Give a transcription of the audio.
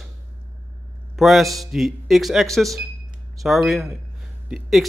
Press the X-axis, sorry, the